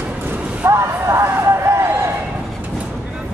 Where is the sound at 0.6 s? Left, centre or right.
Right.